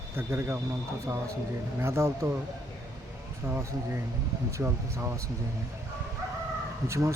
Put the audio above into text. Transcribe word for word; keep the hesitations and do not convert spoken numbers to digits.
దగ్గరగా ఉన్న వాళ్ళతో సావాసం చేయండి. మేధావులతో సావాసం చేయండి. మంచి వాళ్ళతో సావాసం చేయండి. మంచి మనుషులు.